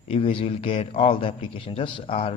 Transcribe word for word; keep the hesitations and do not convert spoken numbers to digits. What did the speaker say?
You guys will get all the application. Just uh,